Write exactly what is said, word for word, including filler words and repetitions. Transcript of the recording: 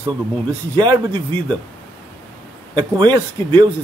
Do mundo, esse germe de vida. É com esse que Deus